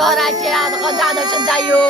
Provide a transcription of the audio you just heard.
আইছে, আদর্শ যাইও।